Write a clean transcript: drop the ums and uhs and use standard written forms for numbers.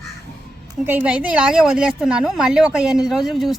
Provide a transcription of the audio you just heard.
ఇంకా ఇవైతే ఇలాగే వదిలేస్తున్నాను. మళ్ళీ ఒక 8 రోజులు చూస్తే.